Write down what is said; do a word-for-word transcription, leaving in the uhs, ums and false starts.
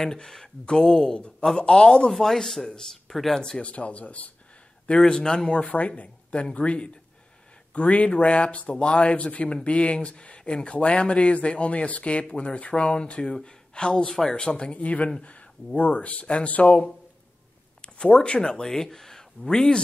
Gold. Of all the vices, Prudentius tells us, there is none more frightening than greed. Greed wraps the lives of human beings in calamities they only escape when they're thrown to hell's fire, something even worse. And so, fortunately, reason